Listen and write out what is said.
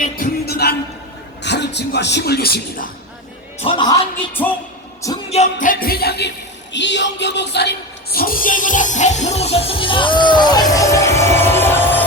든든한 가르침과 힘을 주십니다. 전 한기총 증경 대표장님 이영규 목사님 성결교단 대표로 오셨습니다.